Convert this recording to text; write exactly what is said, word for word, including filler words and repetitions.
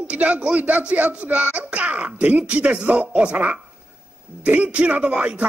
きな声出すやつがあるか。電気ですぞ王様。電気などはいか。